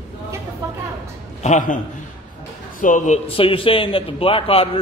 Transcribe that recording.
Get the fuck out. So you're saying that the black auditor